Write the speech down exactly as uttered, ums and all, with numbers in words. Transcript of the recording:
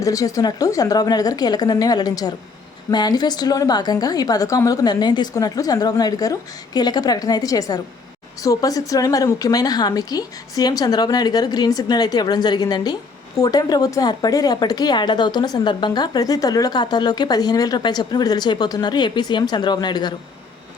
విడుదల చేస్తున్నట్లు చంద్రబాబు నాయుడు గారు కీలక నిర్ణయం వెల్లడించారు. మేనిఫెస్టోలోని భాగంగా ఈ పథకం అమలుకు నిర్ణయం తీసుకున్నట్లు చంద్రబాబు నాయుడు గారు కీలక ప్రకటన అయితే చేశారు. సూపర్ సిక్స్లోని మరి ముఖ్యమైన హామీకి సీఎం చంద్రబాబు నాయుడు గారు గ్రీన్ సిగ్నల్ అయితే ఇవ్వడం జరిగిందండి. కూటమి ప్రభుత్వం ఏర్పడి రేపటికి ఏడాది అవుతున్న సందర్భంగా ప్రతి తల్లుల ఖాతాల్లోకి పదిహేను వేల రూపాయల చొప్పున విడుదల చేయబోతున్నారు ఏపీ సీఎం చంద్రబాబు నాయుడు గారు.